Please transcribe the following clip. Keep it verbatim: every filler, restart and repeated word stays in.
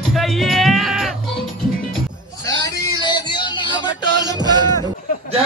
साड़ी ले दियो।